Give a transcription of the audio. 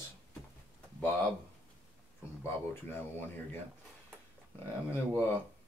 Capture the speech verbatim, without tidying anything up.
Bob from Bob oh two nine one one here again. I'm gonna uh,